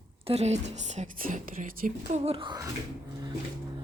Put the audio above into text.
Третя секція, третій поверх.